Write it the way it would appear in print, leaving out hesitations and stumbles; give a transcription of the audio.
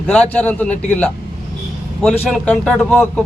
ಗ್ರಾಚಾರ ಅಂತೂ ನೆಟ್ಟಿಗಿಲ್ಲ. Pollution control.